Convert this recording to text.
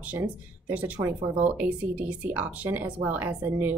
Options. There's a 24 volt AC/DC option as well as a new